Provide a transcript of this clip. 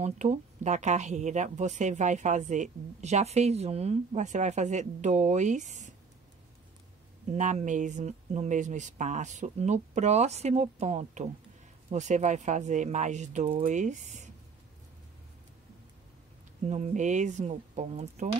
Ponto da carreira, você vai fazer, já fez um, você vai fazer dois no mesmo espaço. No próximo ponto, você vai fazer mais dois no mesmo ponto.